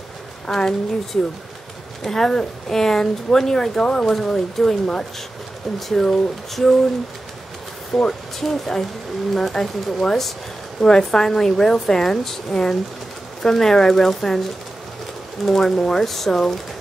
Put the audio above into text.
on YouTube. And 1 year ago, I wasn't really doing much until June 14th, I think it was, where I finally railfanned, and from there I railfanned more and more. So